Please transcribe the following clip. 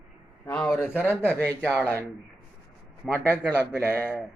நான் ஒரு சிறந்த பேச்சாளன். மட்டக்களப்பில்.